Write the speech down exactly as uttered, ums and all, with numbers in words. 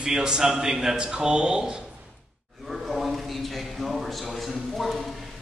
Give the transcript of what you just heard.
Feel something that's cold? You're going to be taking over, so it's important.